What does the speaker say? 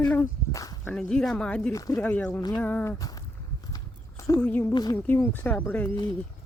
લઉં અને જીરામાં હાજરી પુરાવી આવું. ત્યાં સુહ્યું બુહ્યું કેવું છે આપણે.